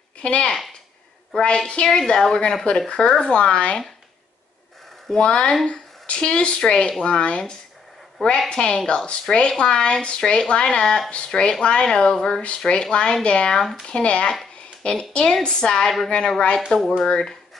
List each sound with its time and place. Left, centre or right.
0.2 s speech: left
1.9 s speech: centre
5.1 s speech: centre
13.6 s speech: centre
13.8 s speech: left